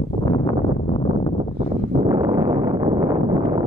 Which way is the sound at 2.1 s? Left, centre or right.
Centre.